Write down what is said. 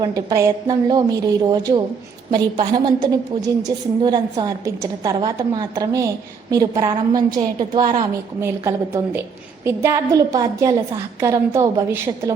ప్రయత్నంలో మీరు ఈరోజు మరి హనుమంతుని పూజించి సింధూరం సమర్పించిన తర్వాత మాత్రమే మీరు ప్రారంభం చేయటం ద్వారా మీకు మేలు కలుగుతుంది. విద్యార్థులు ఉపాధ్యాయుల సహకారంతో భవిష్యత్తులో.